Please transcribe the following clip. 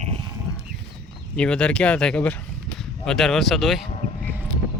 એ વધારે ક્યાં થાય ખબર? વધારે વરસાદ હોય.